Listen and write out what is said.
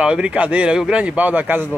É brincadeira, viu? O grande Bal da Casa do